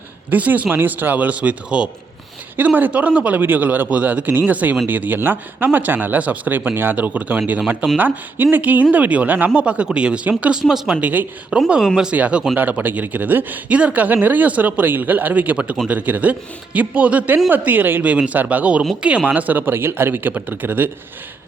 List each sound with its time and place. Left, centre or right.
0.3 s speech: centre